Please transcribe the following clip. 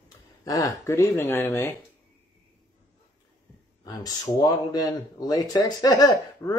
Good evening, Ina May. I'm swaddled in latex.